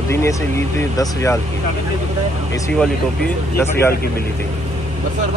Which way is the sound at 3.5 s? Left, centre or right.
Centre.